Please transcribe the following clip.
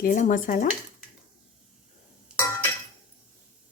मसाला.